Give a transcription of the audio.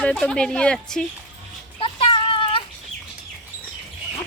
তো বেরিয়ে যাচ্ছি।